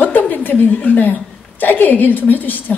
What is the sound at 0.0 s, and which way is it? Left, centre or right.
Chuckle, left.